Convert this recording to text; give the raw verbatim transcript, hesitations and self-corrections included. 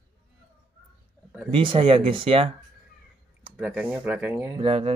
Bisa ya guys ya. Belakangnya, belakangnya. Belakang.